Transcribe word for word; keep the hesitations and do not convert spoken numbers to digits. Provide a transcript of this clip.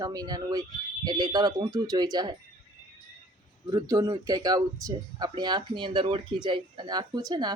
મહિનાનું હોય એટલે તરત ઊંધું જોઈ જાય. વૃદ્ધોનું જ કંઈક આવું જ છે, આપણી આંખની અંદર ઓળખી જાય અને આખું છે ને.